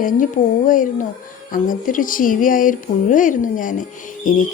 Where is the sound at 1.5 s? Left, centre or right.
Left.